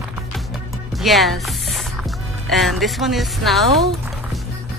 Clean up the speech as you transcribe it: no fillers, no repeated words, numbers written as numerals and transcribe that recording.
Yes. And this one is now.